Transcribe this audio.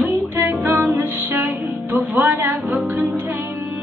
We take on the shape of whatever contains.